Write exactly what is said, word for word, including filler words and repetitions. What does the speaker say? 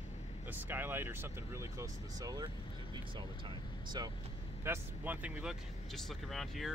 A skylight or something really close to the solar, it leaks all the time. So that's one thing we look, just look around here.